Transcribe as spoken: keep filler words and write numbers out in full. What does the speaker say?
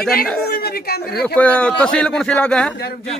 कोई तहसील कौन सी लागे है?